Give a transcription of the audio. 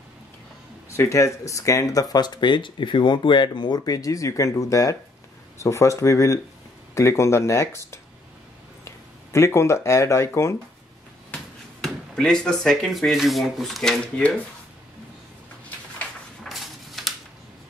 So it has scanned the first page. If you want to add more pages, you can do that. So first we will click on the next, click on the add icon, place the second page you want to scan here.